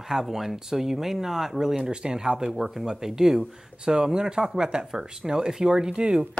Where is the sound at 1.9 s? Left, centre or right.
Right.